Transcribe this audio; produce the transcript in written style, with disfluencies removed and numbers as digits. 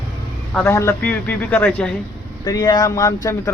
आता ह्यांना PVP बी करायची आहे. तरी या आमच्या मित्र.